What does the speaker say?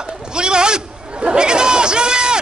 ここにもある。行くぞ、調べ。